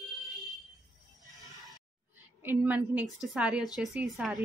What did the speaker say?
And మనకి next sari వచ్చేసి ఈ శారీ.